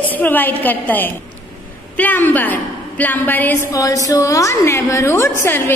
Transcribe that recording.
Provide करता है। Plumber. Plumber is also a neighbourhood service.